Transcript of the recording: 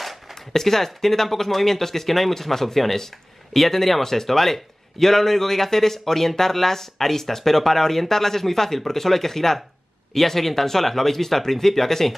Es que, ¿sabes? Tiene tan pocos movimientos que es que no hay muchas más opciones. Y ya tendríamos esto, ¿vale? Y ahora lo único que hay que hacer es orientar las aristas. Pero para orientarlas es muy fácil, porque solo hay que girar. Y ya se orientan solas, lo habéis visto al principio, ¿a que sí?